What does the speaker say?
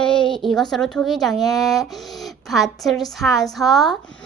이것으로 토기장에 밭을 사서.